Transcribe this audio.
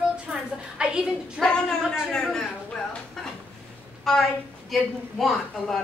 Times. I even tried to come up to your room. No. Well, I didn't want a lot.